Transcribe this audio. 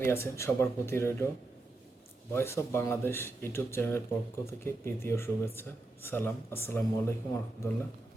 আছেন সবার প্রতি রইল ভয়েস অফ বাংলাদেশ ইউটিউব চ্যানেলের পক্ষ থেকে প্রীতি ও শুভেচ্ছা, সালাম, আসসালামু আলাইকুম রহমতুল্লাহ।